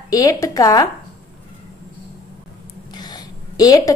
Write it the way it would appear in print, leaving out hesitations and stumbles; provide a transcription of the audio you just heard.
8 का।